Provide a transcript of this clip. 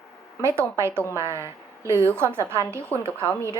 ไม่ตรงไปตรงมา หรือความสัมพันธ์ที่คุณกับเขามีด้วย